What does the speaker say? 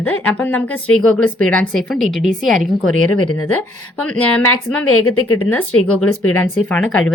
അപ്പം നമുക്ക് ശ്രീഗോകുല speed and സേഫും DTDC ആയിരിക്കും കൊറിയർ വരുന്നത്. അപ്പം മാക്സിമം വേഗത്തിൽ കിട്ടുന്നത് ശ്രീഗോകുല speed and safe ആണ്.